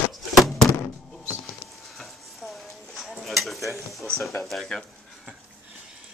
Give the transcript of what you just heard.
Oops. Sorry. That's okay. We'll set that back up.